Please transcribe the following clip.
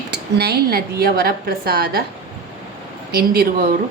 Nile ನದಿಯ ವರಪ್ರಸಾದ ಎಂದಿರುವವರು.